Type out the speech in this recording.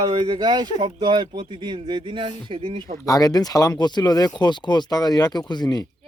ওই জায়গায় শব্দ হয় প্রতিদিন, যেদিন আসি সেদিনই শব্দ হয়। আগের দিন সালাম করছিল যে খোঁজ খোঁজ, তা এরা কেউ খুঁজিনি।